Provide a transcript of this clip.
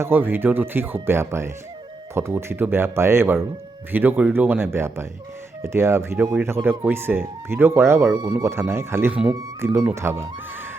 আকৌ ভিডিঅ'ত উঠি খুব বেয়া পায়, ফটো উঠিতো বেয়া পায়েই বাৰু, ভিডিঅ' কৰিলেও মানে বেয়া পায়। এতিয়া ভিডিঅ' কৰি থাকোঁতে কৈছে, ভিডিঅ' কৰা বাৰু কোনো কথা নাই, খালি মোক কিন্তু নুঠাবা।